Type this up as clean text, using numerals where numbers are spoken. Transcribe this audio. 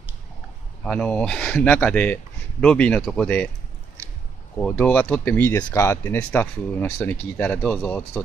中で、ロビーのとこで、こう動画撮ってもいいですかってね、スタッフの人に聞いたら、どうぞって。